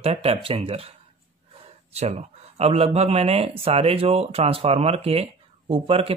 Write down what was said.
है tap changer. चलो अब लगभग मैंने सारे जो ट्रांसफार्मर के ऊपर के।